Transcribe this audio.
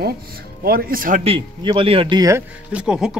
और इस हड्डी, ये वाली हड्डी है, इसको हुक।